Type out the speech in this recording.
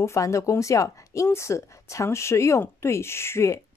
烦的功效，因此常食用对血。